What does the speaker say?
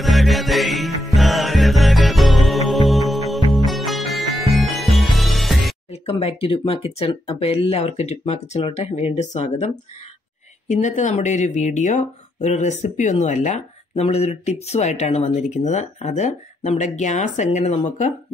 Welcome back to Rukma Kitchen. അപ്പോൾ എല്ലാവർക്കും രുക്മ കിച്ചണിലോട്ട് വീണ്ടും സ്വാഗതം. ഇന്നത്തെ നമ്മുടെ ഒരു വീഡിയോ ഒരു റെസിപ്പി ഒന്നുമല്ല, നമ്മളിതൊരു ടിപ്സുമായിട്ടാണ് വന്നിരിക്കുന്നത്. അത് നമ്മുടെ ഗ്യാസ് എങ്ങനെ നമുക്ക്